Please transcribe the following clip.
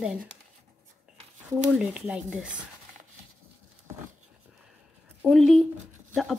Then fold it like this. Only the